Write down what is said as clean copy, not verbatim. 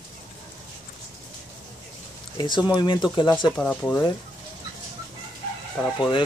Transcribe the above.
Esos movimientos que él hace para poder.